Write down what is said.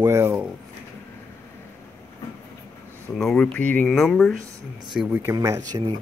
12. So no repeating numbers. Let's see if we can match any.